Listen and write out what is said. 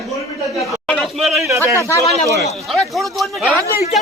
माणूस मरही ना. अरे थोडं 2 मिनिटं.